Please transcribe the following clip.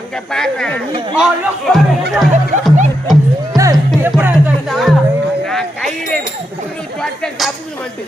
இங்க பாரு. நான் கையில புல்லு தோட்டம் கபுன்னு வந்து.